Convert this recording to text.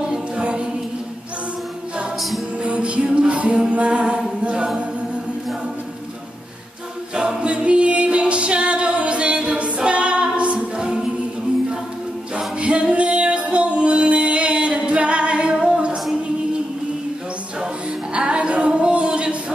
Embrace to make you feel my love. When the evening shadows and the stars appear, and there's no one there to dry your tears, I can hold you.